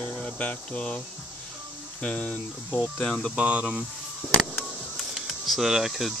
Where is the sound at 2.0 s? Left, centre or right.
Centre.